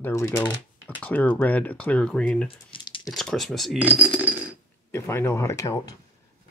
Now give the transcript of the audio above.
There we go. A clear red, a clear green. It's Christmas Eve, if I know how to count.